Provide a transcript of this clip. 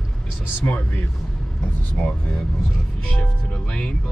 It's a smart vehicle. It's a smart vehicle. So if you shift to the lane,